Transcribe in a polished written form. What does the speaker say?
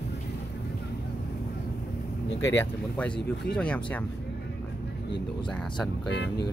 Những cây đẹp thì muốn quay review kỹ cho anh em xem. Nhìn độ già sần cây nó như.